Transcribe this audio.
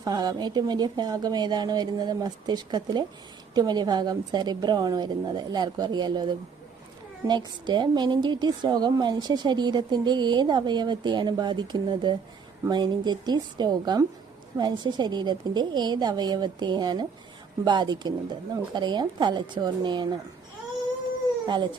ഭാഗം, ഏറ്റവും വലിയ ഭാഗം ഏതാണ് വരുന്നത്? മസ്തിഷ്കത്തിലെ ഏറ്റവും വലിയ ഭാഗം സെറിബ്രമാണ് വരുന്നത്. എല്ലാവർക്കും അറിയാലോ അത്. നെക്സ്റ്റ്, മെനിഞ്ചൈറ്റിസ് രോഗം മനുഷ്യ ശരീരത്തിന്റെ ഏത് അവയവത്തെയാണ് ബാധിക്കുന്നത്? മെനിഞ്ചൈറ്റിസ് രോഗം മനുഷ്യ ശരീരത്തിന്റെ ഏത് അവയവത്തെയാണ് ബാധിക്കുന്നത്? നമുക്കറിയാം, തലച്ചോറിനെയാണ്.